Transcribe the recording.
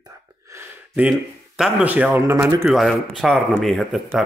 Niin tämmöisiä on nämä nykyajan saarnamiehet, että